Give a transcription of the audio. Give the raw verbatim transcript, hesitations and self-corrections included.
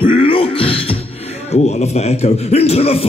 Looked. Oh, I love that echo. Into the